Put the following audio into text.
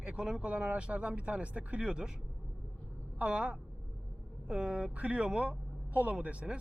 Ekonomik olan araçlardan bir tanesi de Clio'dur. Ama Clio mu Polo mu deseniz.